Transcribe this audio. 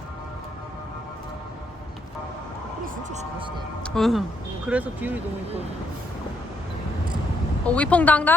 그래 진짜 잘하시네. 응. 그래서 비율이 너무 이뻐요. 어, 위퐁당당.